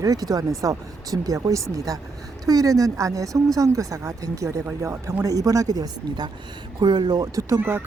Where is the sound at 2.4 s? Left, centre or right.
Right.